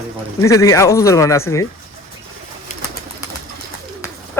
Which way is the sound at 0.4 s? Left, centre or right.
Centre.